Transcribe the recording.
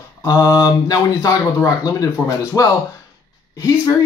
Now, when you talk about the Rock Limited format as well, he's very